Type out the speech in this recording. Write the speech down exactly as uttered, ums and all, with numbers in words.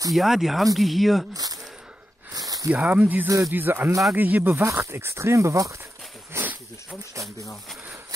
Ja, die haben die hier, die haben diese, diese Anlage hier bewacht, extrem bewacht. Das sind doch diese Schornsteindinger.